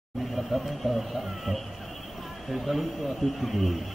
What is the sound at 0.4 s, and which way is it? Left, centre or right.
Speech, centre.